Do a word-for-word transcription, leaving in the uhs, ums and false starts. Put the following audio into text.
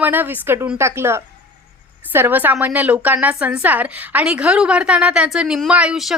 विस्कटून टाकलं. सर्वसामान्य लोकांना संसार आणि घर उभारताना त्यांचं निम्म आयुष्य.